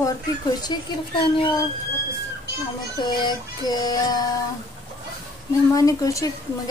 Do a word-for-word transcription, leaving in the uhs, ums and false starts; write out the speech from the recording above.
پارتی کوچک گرفتن یا اما تو یک مهمانی کوچک.